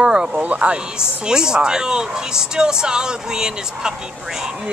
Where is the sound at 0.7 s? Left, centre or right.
Centre.